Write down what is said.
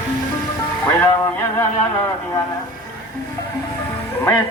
ဝေလာမြတ်စွာဘုရားတော်ဒီကလည်း မေ။